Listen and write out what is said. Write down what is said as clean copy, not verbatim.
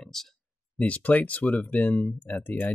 These plates would have been at the